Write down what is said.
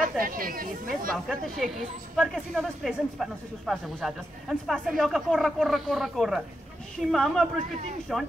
T'aixequis, més val que t'aixequis, perquè si no després no sé si us passa a vosaltres, ens passa allò que corre, corre, corre, corre. Sí, mama, però és que tinc son.